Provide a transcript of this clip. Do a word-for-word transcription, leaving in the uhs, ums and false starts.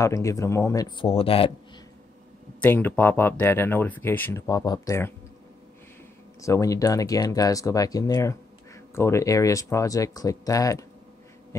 And give it a moment for that thing to pop up there, that notification to pop up there. So when you're done again, guys, go back in there, go to Areas Project, click that.